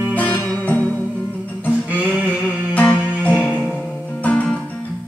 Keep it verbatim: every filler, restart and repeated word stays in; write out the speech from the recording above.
Mm.